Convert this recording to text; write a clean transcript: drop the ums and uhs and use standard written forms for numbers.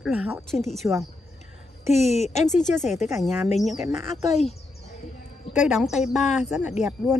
Là hot trên thị trường. Thì em xin chia sẻ tới cả nhà mình những cái mã cây. Cây đóng tay ba rất là đẹp luôn.